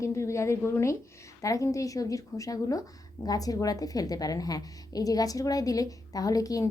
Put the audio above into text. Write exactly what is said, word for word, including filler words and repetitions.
কিন্তু যাদের গরু নেই তারা কিন্তু এই সবজির খোসাগুলো গাছের গোড়াতে ফেলতে পারেন। হ্যাঁ, এই যে গাছের গোড়ায় দিলে তাহলে কিন্তু।